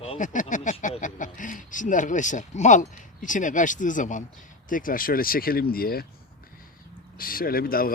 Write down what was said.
Sağlık Bakanı'na şikayet edin abi. Şimdi arkadaşlar mal içine kaçtığı zaman tekrar şöyle çekelim diye şöyle bir dalga.